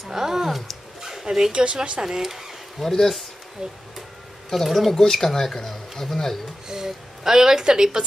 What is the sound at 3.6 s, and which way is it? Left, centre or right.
Speech, right.